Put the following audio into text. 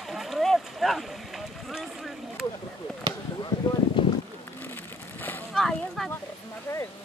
А, я знаю.